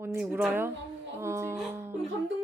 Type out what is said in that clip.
언니 울어요? 아버지. 아. 언니 감동.